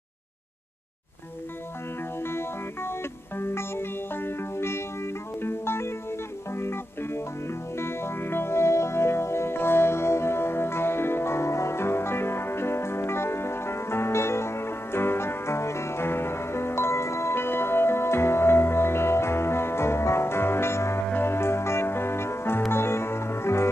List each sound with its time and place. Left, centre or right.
2.2 s music: left